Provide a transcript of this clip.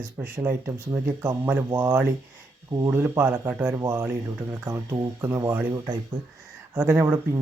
Special items നോക്കിയാൽ കമ്മൽ, വാളി, കൂടുതൽ പാലക്കാട്ടുകാർ വാളി ഇടും കേട്ടോ. ഇങ്ങനെ തൂക്കുന്ന വാളി ടൈപ്പ്. അതൊക്കെ ഞാൻ ഇവിടെ.